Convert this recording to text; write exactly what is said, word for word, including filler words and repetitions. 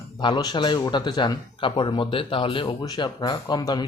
ভালো সেলাই ওঠাতে চান কাপড়ের মধ্যে, তাহলে অবশ্যই আপনারা কম দামি।